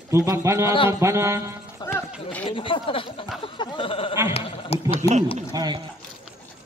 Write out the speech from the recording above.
To Magbanua, Magbanua. Ah, good for two. Alright.